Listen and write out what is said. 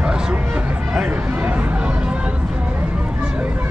Ja, super.